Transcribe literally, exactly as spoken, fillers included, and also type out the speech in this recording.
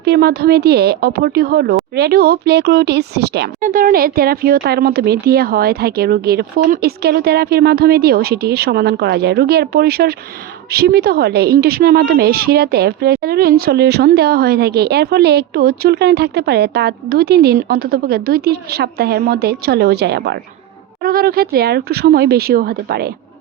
মাধ্যমে দিয়ে, অপরটি হলো radio frequency system. বিভিন্ন ধরনের থেরাপিও তার মাধ্যমে দিয়ে হয়ে থাকে। রোগীর ফোম স্ক্লেরোথেরাপির মাধ্যমে দিয়েও সেটি সমাধান করা যায়। রোগের পরিসর সীমিত হলে ইঞ্জেকশনের মাধ্যমে শিরাতে ফ্লেরোইন সলিউশন দেওয়া হয়ে থাকে। এর ফলে একটু চুলকানি থাকতে পারে, তা দুই তিন দিন, অন্ততপক্ষে দুই তিন সপ্তাহের মধ্যে চলেও যায়। আবার কারো কারো ক্ষেত্রে আর একটু সময় বেশিও হতে পারে।